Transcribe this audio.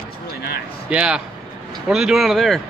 It's really nice. Yeah. What are they doing out of there?